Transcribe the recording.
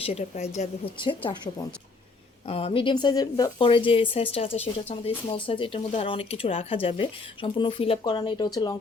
সেটার প্রাইস যাবে হচ্ছে 450। মিডিয়াম সাইজের পরে যে সাইজটা আছে সেটা হচ্ছে আমাদের স্মল সাইজ। এটার মধ্যে আরও অনেক কিছু রাখা যাবে, সম্পূর্ণ ফিল আপ করানো। এটা হচ্ছে লং।